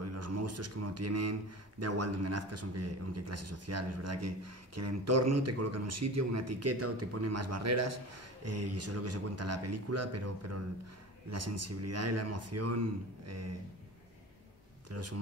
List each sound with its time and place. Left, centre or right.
0.0 s a man's voice: right
14.9 s speech: right